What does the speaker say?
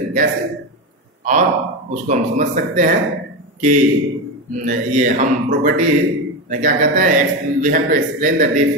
Gases. और उसको हम समझ सकते हैं कि ये हम प्रॉपर्टी क्या कहते हैं, we have to explain the.